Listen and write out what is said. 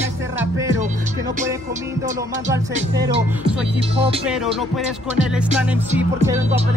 Este rapero que no puede conmigo, lo mando al certero. Soy hip hopero, no puedes con el Stan MC porque vengo a